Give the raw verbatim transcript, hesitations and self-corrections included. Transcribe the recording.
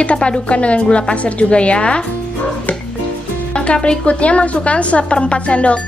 Kita padukan dengan gula pasir juga ya. Langkah berikutnya, masukkan seperempat sendok